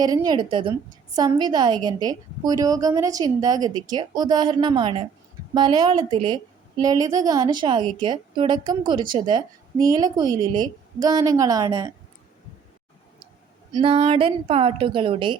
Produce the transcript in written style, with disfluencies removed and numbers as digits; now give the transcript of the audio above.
തിരഞ്ഞെടുത്തതും സംവിധായകന്റെ പുരോഗമന ചിന്താഗതിക്ക് ഉദാഹരണമാണ്. മലയാളത്തിലെ ലളിതഗാനശാഖയ്ക്ക് തുടക്കം കുറിച്ചത് നീലക്കുയിലിലെ ഗാനങ്ങളാണ്. നാടൻപാട്ടുകളുടെ.